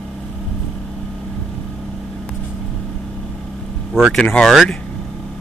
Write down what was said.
Working hard.